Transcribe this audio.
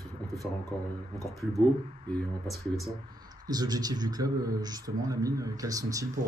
On peut faire encore plus beau et on va pas se priver de ça. Les objectifs du club, justement, Lamine, quels sont-ils pour